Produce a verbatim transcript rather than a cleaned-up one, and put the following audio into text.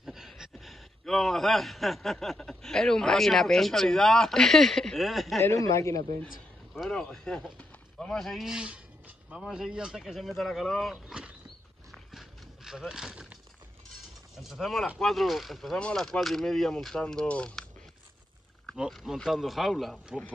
¿Qué vamos a hacer? Eres un máquina, Pencho. ¿Eh? Eres un máquina, Pencho. Bueno, vamos a seguir, vamos a seguir antes que se meta la calor. Empecemos a las cuatro, empezamos a las cuatro y media montando, montando jaula.